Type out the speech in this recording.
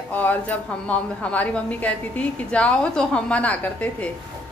और जब हमारी मम्मी कहती थी कि जाओ तो हम मना करते थे।